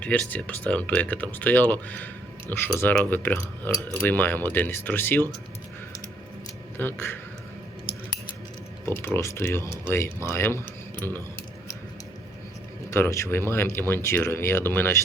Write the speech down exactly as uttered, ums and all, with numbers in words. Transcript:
Отверстие, поставимо ту, яке там стояло. Ну що, зараз випряг... виймаємо один із тросів. Так. Попросту його виймаємо. Ну. Коротше, виймаємо і монтуємо. Я думаю, наче.